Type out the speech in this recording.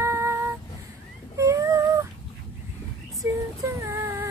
You to.